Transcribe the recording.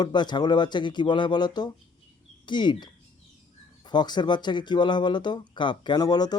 বা ছাগলের বাচ্চাকে কি বলা হয় বলো তো? কিড। ফক্সের বাচ্চাকে কি বলা হয় বলো তো? কাব। কেন বলো তো?